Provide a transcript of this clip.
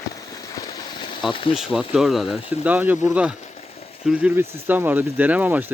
60 watt 4 adet. Şimdi daha önce burada sürücülü bir sistem vardı. Biz deneme amaçlı.